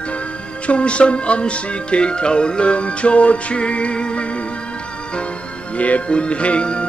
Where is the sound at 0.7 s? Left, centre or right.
Left.